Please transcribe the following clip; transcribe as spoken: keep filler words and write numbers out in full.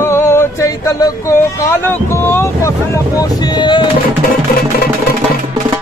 చైతలకు కాలుకు పసుపు పూసి.